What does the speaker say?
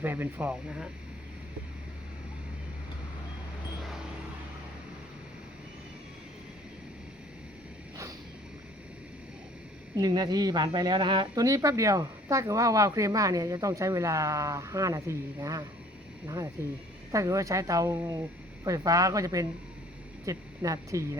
แฟเป็นฟองนะฮะ1 นาทีผ่านไปแล้วนะฮะ ตัวนี้แป๊บเดียว ถ้าเกิดว่าวาล์วเครมาเนี่ยจะต้องใช้เวลา 5 นาทีนะฮะ5 นาที ถ้าเกิดว่าใช้เตา ไฟฟ้าก็จะเป็น 7 นาที